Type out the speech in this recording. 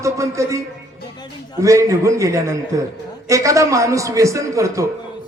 पण कधी वेळ निघून गेल्यानंतर. एखादा माणूस व्यसन करतो.